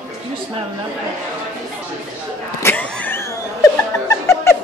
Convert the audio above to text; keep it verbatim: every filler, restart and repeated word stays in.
You smell lovely.